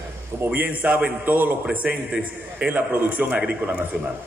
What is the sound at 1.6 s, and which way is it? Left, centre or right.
A man's voice, centre.